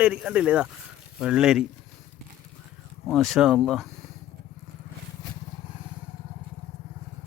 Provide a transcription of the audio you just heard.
വെള്ളരി കണ്ടില്ലേ? ഇതാ വെള്ളരി. മാഷാ അല്ലാ.